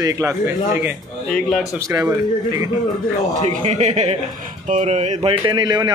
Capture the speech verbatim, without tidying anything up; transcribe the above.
एक लाख पे, ठीक है, एक लाख सब्सक्राइबर, ठीक है, ठीक है। और भाई टेन इलेवन।